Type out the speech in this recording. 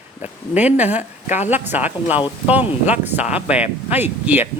เน้นนะฮะการรักษาของเราต้องรักษาแบบให้เกียรติ